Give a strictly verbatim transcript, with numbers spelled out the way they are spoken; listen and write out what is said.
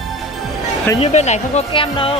Hình như bên này không có kem đâu.